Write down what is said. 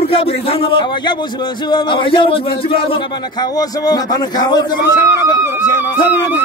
Awa yabo zuba zuba. Awa yabo zuba zuba. Na bana ka wo zuba. Na bana ka wo zuba. Sabana ba ko seno.